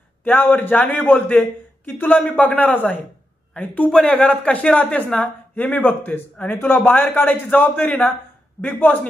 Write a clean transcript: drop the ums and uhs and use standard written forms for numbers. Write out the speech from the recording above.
त्यावर जान्हवी बोलते की तुला मी बघणारच आहे आणि तू पण या घरात कशी राहतेस ना हे मी बघतेस आणि तुला बाहेर काढायची जबाबदारी ना बिग बॉसनी.